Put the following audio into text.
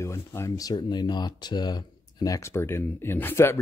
And I'm certainly not an expert in